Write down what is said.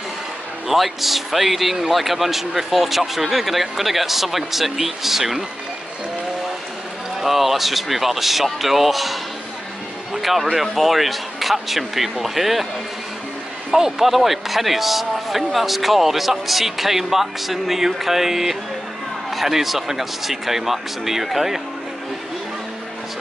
Lights fading, like I mentioned before, chaps. We're gonna get something to eat soon. Oh, let's just move out the shop door. I can't really avoid catching people here. Oh, by the way, Penneys. I think that's called, is that TK Maxx in the UK? Penneys, I think that's TK Maxx in the UK.